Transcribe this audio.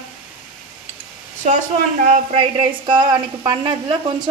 Schezwan fried ரைஸ்க்காக அன்றைக்கி பண்ணதில் கொஞ்சம்.